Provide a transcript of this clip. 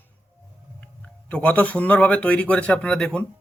তো কত সুন্দরভাবে তৈরি করেছে আপনারা দেখুন।